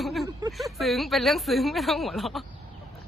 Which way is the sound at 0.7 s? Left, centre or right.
Centre.